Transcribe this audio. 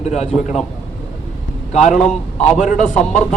രാജിവെക്കണം. കാരണം അവരുടെ സമ്മർദ്ദ.